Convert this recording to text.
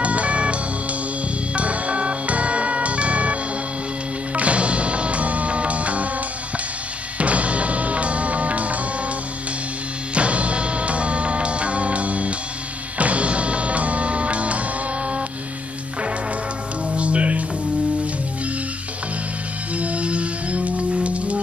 Stay.